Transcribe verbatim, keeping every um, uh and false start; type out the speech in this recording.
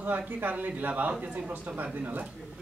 अथवा के कारणले ढिला भयो त्यो चाहिँ प्रश्न पारिदिनु होला।